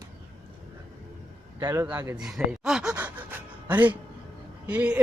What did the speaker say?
Dialogue আগে দিয়ে নাই। আরে।